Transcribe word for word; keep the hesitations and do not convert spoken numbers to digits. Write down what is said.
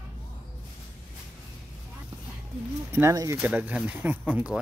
Inana gyud kadaghan imong kuan.